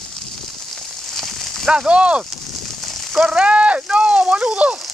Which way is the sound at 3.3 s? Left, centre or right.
Right.